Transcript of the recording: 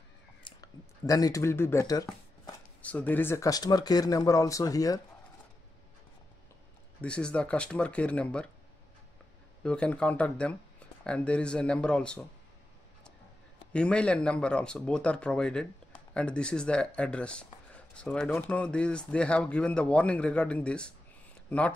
Then it will be better. So there is a customer care number also here. This is the customer care number. You can contact them, and there is a number also. Email and number also, both are provided, and this is the address. So I don't know this, they have given the warning regarding this, not.